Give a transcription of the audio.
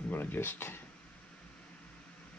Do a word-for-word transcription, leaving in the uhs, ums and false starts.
I'm gonna just